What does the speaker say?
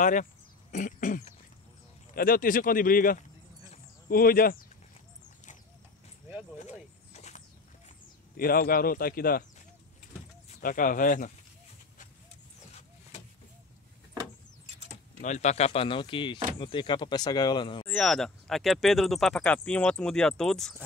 Área. Cadê o Tiziu Cão de Briga? Cuida. Tirar o garoto aqui da caverna. Não olhe pra capa não, que não tem capa pra essa gaiola não. Rapaziada, aqui é Pedro do Papa Capim, um ótimo dia a todos.